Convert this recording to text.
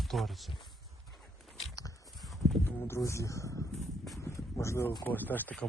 Повториться. Тому, друзі, можливо, у когось теж така.